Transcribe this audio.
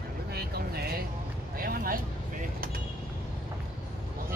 Bữa nay công nghệ khỏe không anh Mỹ?